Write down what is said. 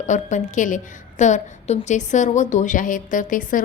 अर्पण केले तर तुमचे सर्व दोष आहेत तर ते सर्व.